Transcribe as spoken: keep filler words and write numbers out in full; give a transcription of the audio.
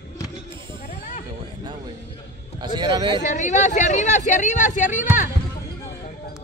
Qué buena, güey. Así era, ver. Hacia arriba, hacia arriba, hacia arriba, hacia arriba.